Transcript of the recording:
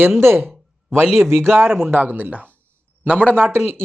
എന്തേ വലിയ വികാരമുണ്ടാകുന്നില്ല? നമ്മുടെ നാട്ടിൽ.